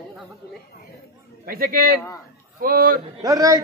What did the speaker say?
5 second. 4. Third right.